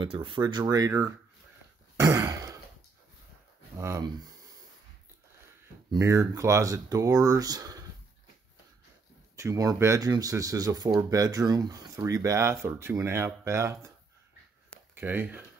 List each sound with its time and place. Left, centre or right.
0.0 s speech: right
2.0 s throat clearing: centre
3.7 s speech: centre
5.9 s speech: centre
9.4 s speech: centre
15.0 s speech: centre